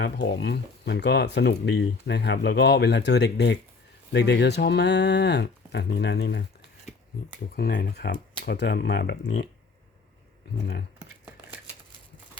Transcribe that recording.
ครับผมมันก็สนุกดีนะครับ แล้วก็เวลาเจอเด็กๆ เด็กๆจะชอบมากอ่ะนี่นะนี่นะ นี่ดูข้างในนะครับเขาจะมาแบบนี้ นี่นะ